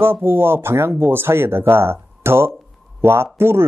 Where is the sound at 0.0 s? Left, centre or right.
Right.